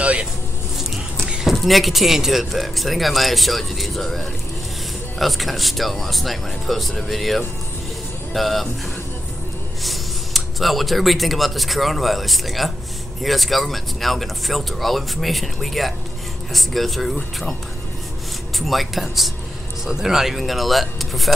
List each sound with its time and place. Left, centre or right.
0.0 s vehicle: centre
1.3 s speech: centre
9.8 s speech: centre
18.6 s speech: centre